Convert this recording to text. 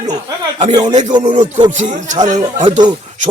আমি অনেক অনুরোধ করছি, স্যার হয়তো।